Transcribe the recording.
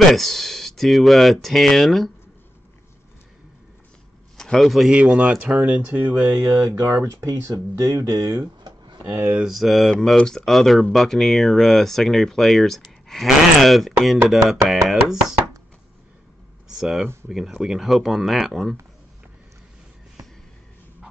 To 10. Hopefully he will not turn into a garbage piece of doo-doo, as most other Buccaneer secondary players have ended up as. So we can hope on that one.